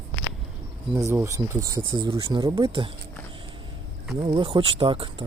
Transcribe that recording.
Не зовсім тут все це зручно робити. Ну, але хоч так.